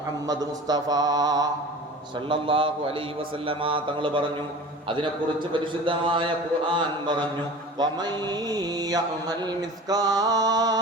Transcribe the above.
മുഹമ്മദ് മുസ്തഫ സല്ലല്ലാഹു അലൈഹി വസല്ലമ തങ്ങൾ പറഞ്ഞു. അതിനെക്കുറിച്ച് പരിശുദ്ധമായ ഖുർആൻ പറഞ്ഞു, വമൻ യഅമൽ മിസ്കാല.